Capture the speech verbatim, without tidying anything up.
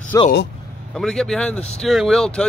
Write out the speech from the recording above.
So I'm gonna get behind the steering wheel, tell